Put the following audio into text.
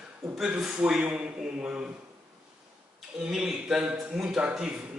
O Pedro foi um militante muito ativo.